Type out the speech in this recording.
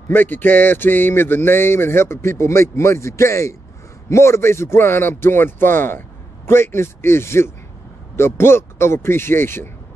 Making Cash Team is the name and helping people make money's a game. Motivation grind, I'm doing fine. Greatness is you. The Book of Appreciation.